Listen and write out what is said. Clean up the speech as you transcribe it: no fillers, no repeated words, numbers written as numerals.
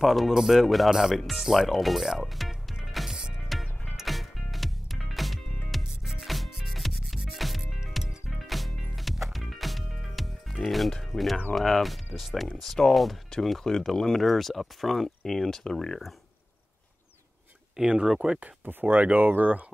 A little bit without having it slide all the way out. And we now have this thing installed to include the limiters up front and to the rear. And real quick, before I go over